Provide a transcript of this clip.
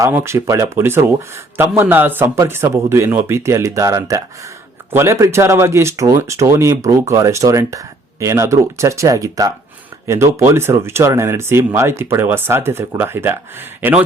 ಕಾಮಾಕ್ಷಿಪಾಳ್ಯ ಪೊಲೀಸರು ತಮ್ಮನ್ನ ಸಂಪರ್ಕಿಸಬಹುದು ಎನ್ನುವ ಭೀತಿಯಲ್ಲಿದ್ದಾರಂತೆ. ಕೊಲೆ ವಿಚಾರವಾಗಿ Stony Brooke restaurant ಏನಾದರೂ ಚರ್ಚೆ ಆಗಿತ್ತಾ ಎಂದು ಪೊಲೀಸರು ವಿಚಾರಣೆ ನಡೆಸಿ ಮಾಹಿತಿ ಪಡೆಯುವ ಸಾಧ್ಯತೆ ಕೂಡ ಇದೆ. ಏನೋ.